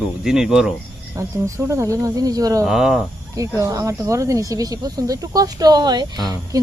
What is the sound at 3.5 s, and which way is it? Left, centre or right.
Speech, right.